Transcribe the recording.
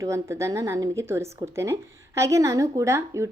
ಇರುವಂಥದ್ದನ್ನು ನಾನು ನಿಮಗೆ ತೋರಿಸ್ಕೊಡ್ತೇನೆ. ಹಾಗೆ ನಾನು ಕೂಡ.